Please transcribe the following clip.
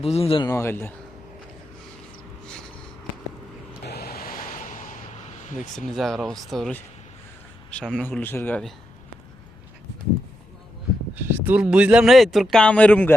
বুঝুন জানো নোয়াখালী। দেখছেন জায়গার অবস্থা, ওর সামনে পুলিশের গাড়ি। তোর বুঝলাম না, তোর কাম এরম।